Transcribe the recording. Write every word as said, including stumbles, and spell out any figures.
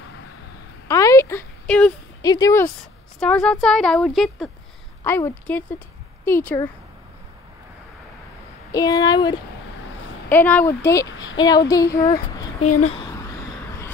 I if if there was stars outside, I would get the I would get the teacher, and I would and I would date and I would date her and.